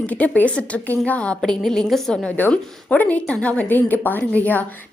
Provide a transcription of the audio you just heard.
என்கிட்ட பேசிட்டு இருக்கீங்க அப்படின்னு லிங்க சொன்னதும் உடனே தனா வந்து இங்கே பாருங்கய்யா,